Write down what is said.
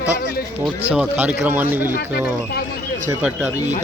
ఉత్సవ కార్యక్రమాన్ని వీళ్ళు చేపట్టారు. ఈ.